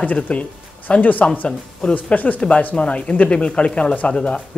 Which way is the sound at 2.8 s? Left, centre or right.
Left.